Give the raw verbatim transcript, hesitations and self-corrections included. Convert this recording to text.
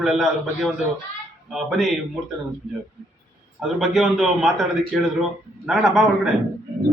ಎಲ್ಲ ಅದ್ರ ಬಗ್ಗೆ ಒಂದು ಆ, ಬನ್ನಿ ಮೂರ್ತಿ ಅದ್ರ ಬಗ್ಗೆ ಒಂದು ಮಾತಾಡೋದಕ್ಕೆ ಕೇಳಿದ್ರು. ನಾಗಣ್ಣ, ಬಾ ಒಳಗಡೆ.